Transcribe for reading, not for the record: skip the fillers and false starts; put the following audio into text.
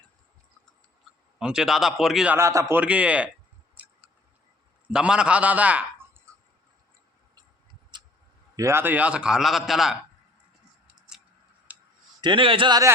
आमचे दादा पोरगी झाला आता पोरगी. दमानं खा दादा. हे आता हे असं खायला लागत त्याला. ते नाही घ्यायचं दादा.